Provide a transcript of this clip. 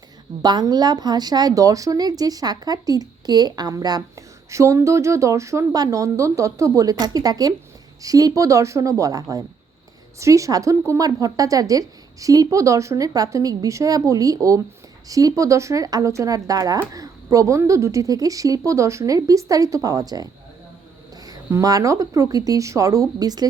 বাংলা ভাষায় দর্শনের যে শাখাটিকে আমরা সৌন্দর্য দর্শন বা নন্দন তত্ত্ব বলে থাকি, তাকে শিল্প দর্শনও বলা হয়। শ্রী সাধন কুমার ভট্টাচার্যের শিল্প দর্শনের প্রাথমিক বিষয়াবলী ও শিল্প দর্শনের আলোচনার দ্বারা প্রবন্ধ দুটি থেকে শিল্প দর্শনের বিস্তারিত পাওয়া যায়। মানব প্রকৃতির স্বরূপ বিশ্লেষণ।